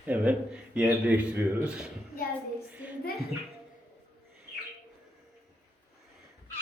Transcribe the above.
Hemen yer değiştiriyoruz. Yer değiştirdi.